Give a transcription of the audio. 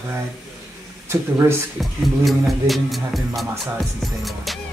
That took the risk in believing in that vision and have been by my side since day one.